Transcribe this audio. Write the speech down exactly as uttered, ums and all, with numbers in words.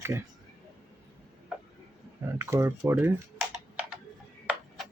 ওকে, connect করার পরে।